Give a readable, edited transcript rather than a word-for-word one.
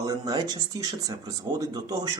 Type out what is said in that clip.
Але найчастіше це призводить до того, що